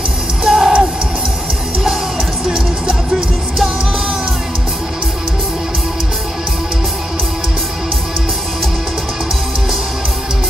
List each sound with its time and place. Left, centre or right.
0.4 s music: centre